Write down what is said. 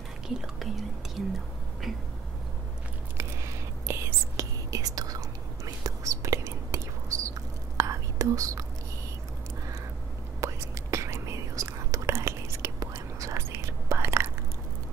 Aquí lo que yo entiendo es que estos son métodos preventivos, hábitos y pues remedios naturales que podemos hacer para.